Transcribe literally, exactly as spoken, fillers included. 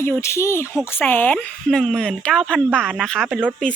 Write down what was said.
อยู่ที่ หกแสนหนึ่งหมื่นเก้าพัน บาทนะคะ เป็นรถปี